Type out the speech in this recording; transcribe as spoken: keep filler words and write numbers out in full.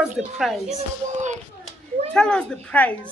Us the price. Tell us the price.